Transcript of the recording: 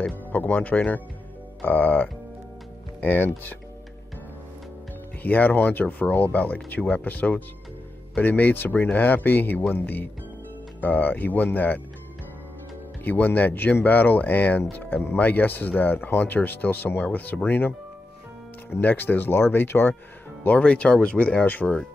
Pokemon trainer, and he had Haunter for all about like 2 episodes, but it made Sabrina happy. He won that gym battle, and my guess is that Haunter is still somewhere with Sabrina. Next is Larvitar. Larvitar was with Ash for